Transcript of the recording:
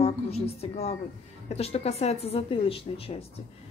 Окружности головы. Это что касается затылочной части.